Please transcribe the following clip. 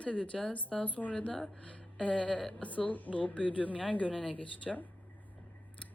Edeceğiz. Daha sonra da asıl doğup büyüdüğüm yer Gönen'e geçeceğim.